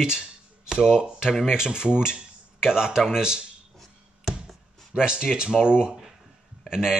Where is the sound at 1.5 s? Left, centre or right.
Centre.